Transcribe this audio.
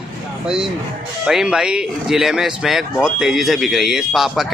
फहीम। फहीम भाई, जिले में स्मैक बहुत तेज़ी से बिक रही है, इस पर आपका क्या?